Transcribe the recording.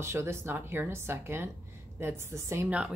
I'll show this knot here in a second. That's the same knot we